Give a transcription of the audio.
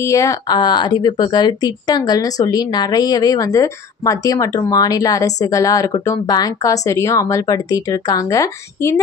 அறிவிப்புகள், திட்டங்கள்னு சொல்லி நிறையவே வந்து மத்திய மற்றும் மாநில அரசுகளாக இருக்கட்டும், பேங்காக சரியும் அமல்படுத்திகிட்டு இருக்காங்க. இந்த.